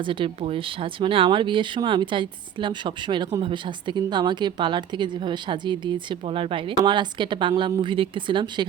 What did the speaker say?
বাজেটের বউয়ের সাজ, মানে আমার বিয়ের সময় আমি চাইছিলাম সবসময় এরকমভাবে সাজতে, কিন্তু আমাকে পার্লার থেকে যেভাবে সাজিয়ে দিয়েছে বলার বাইরে। আমার আজকে একটা বাংলা মুভি দেখতেছিলাম, সেখানে।